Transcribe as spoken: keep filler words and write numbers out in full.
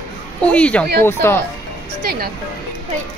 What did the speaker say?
お、いいじゃん、コースター。ちっちゃいな。はい。